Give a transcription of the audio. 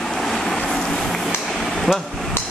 Nah.